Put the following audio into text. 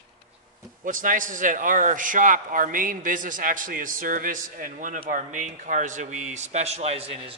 What's nice is that our shop, our main business actually is service, and one of our main cars that we specialize in is